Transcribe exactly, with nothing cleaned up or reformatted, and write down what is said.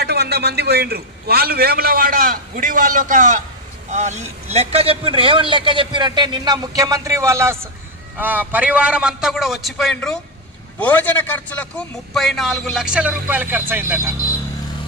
వంద మంది పోయిండ్రు. వాళ్ళు వేములవాడ గుడి వాళ్ళు ఒక ఆ, లెక్క చెప్పిండ్రు. ఏమని లెక్క చెప్పిరంటే, నిన్న ముఖ్యమంత్రి వాళ్ళ స- ఆ, పరివారం అంతా కూడా వచ్చిపోయిండ్రు. భోజన ఖర్చులకు ముప్పై నాలుగు లక్షల రూపాయలు ఖర్చు అయిందట.